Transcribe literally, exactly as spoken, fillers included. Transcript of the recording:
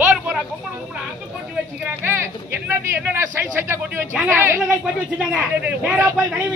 போற போறா கும்பல் கும்பல அங்க கொட்டி வச்சுக்கிறாங்க. என்னடி என்னடா சைஸ் சைஸா கொட்டி வச்சுக்கிறாங்க? உருளைக்கிழங்கு கொட்டி வச்சிருந்தாங்க. நேரா போய் விளைவு.